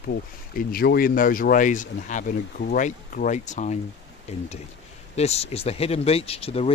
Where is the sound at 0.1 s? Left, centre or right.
Left.